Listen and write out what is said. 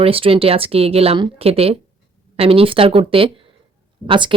রেস্টুরেন্টে আজকে গেলাম খেতে, I mean ইফতার করতে। আজকে।